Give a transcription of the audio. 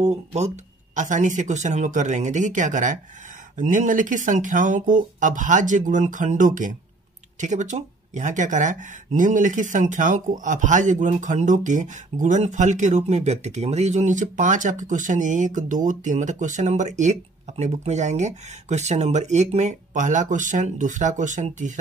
बहुत आसानी से क्वेश्चन हम लोग कर लेंगे। देखिए क्या करा है, निम्नलिखित संख्याओं को अभाज्य गुणनखंडों के, ठीक है बच्चों, यहाँ क्या करा है, निम्नलिखित संख्याओं को अभाज्य गुणनखंडों के गुणनफल के रूप में व्यक्त कीजिए। मतलब ये जो नीचे 5 आपके क्वेश्चन 1 2 3, मतलब क्वेश्चन नंबर 1 अपने बुक में जाएंगे, क्वेश्चन नंबर 1 में पहला क्वेश्चन, दूसरा क्वेश्चन, तीसरा।